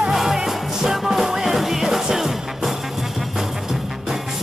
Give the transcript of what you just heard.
Summer in year two.